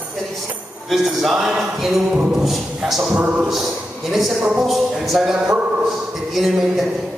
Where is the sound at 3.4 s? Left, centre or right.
Centre.